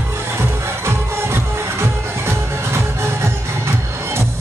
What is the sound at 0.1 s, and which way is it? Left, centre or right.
Music, right.